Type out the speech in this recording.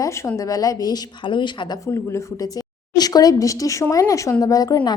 সন্ধ্যাবেলায় বেশ ভালোই সাদা ফুলগুলো ফুটেছে। বিশেষ করে বৃষ্টির সময় না সন্ধ্যাবেলা করে না।